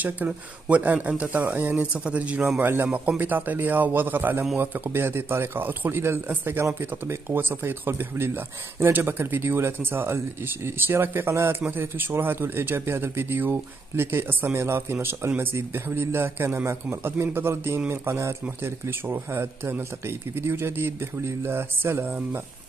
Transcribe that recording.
الشكل. والآن أنت يعني سوف تجدها معلمة، قم بتعطيلها واضغط على موافق بهذه الطريقة. ادخل إلى الانستغرام في تطبيق وسوف يدخل بحول الله. إن أعجبك الفيديو لا تنسى الاشتراك في قناة المحترف للشروحات والإعجاب بهذا الفيديو لكي أستمر في نشر المزيد بحول الله. كان معكم الأدمين بدر الدين من قناة المحترف للشروحات، نلتقي في فيديو جديد بحول الله. سلام.